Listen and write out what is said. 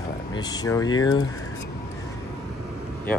Let me show you. Yep.